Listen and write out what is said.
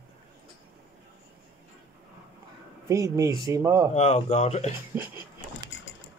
Feed me, Seymour. Oh, God.